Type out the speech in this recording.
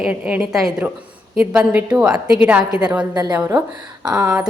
ಎಣಿತಾ ಇದ್ರು. ಇದು ಬಂದುಬಿಟ್ಟು ಹತ್ತಿ ಗಿಡ ಹಾಕಿದ್ದಾರೆ ಹೊಲದಲ್ಲಿ ಅವರು. ಅದು.